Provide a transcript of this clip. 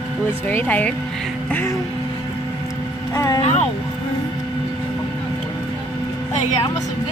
Who is very tired. Ow. Hey, yeah, I'm.